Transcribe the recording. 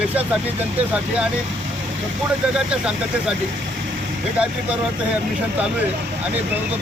देशासाठी, जनतेसाठी आणि संपूर्ण जगाच्या शांततेसाठी हे गायत्री परिवारचं हे मिशन चालू आहे आणि जवळजवळ.